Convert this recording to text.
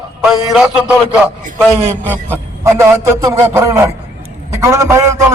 ఈ రాష్ట్రం తాలూకా అత్యంతగా పెరగడానికి ఇక్కడ ఉన్న మహిళల తాలూకా.